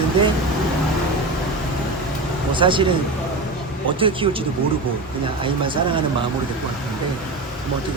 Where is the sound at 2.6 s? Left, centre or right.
Centre.